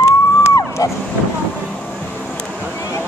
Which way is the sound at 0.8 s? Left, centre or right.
Left.